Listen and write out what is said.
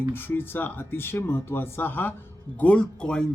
फेंगशुईचा अतिशय महत्त्वाचा हा गोल्ड कॉईन.